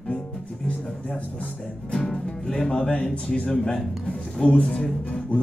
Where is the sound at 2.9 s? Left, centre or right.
Left.